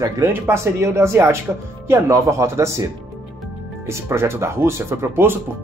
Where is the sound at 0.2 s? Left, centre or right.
Right.